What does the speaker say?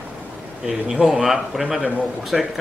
日本はこれまでも国際機関。